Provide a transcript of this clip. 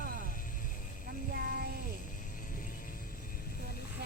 ลำไย ตัวนี้แค